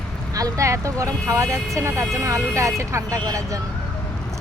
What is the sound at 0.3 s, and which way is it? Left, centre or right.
Speech, right.